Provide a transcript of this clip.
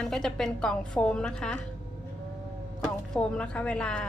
มันก็จะเป็นกล่องโฟมนะคะ กล่องโฟมนะคะ เวลา